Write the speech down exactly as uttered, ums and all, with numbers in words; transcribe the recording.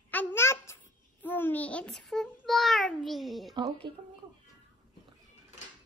And not for me, it's for Barbie. Oh, okay, come on, go.